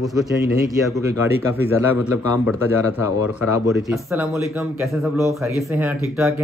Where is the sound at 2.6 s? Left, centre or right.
Left.